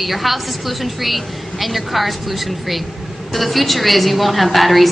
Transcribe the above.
Your house is pollution free and your car is pollution free. So the future is you won't have batteries.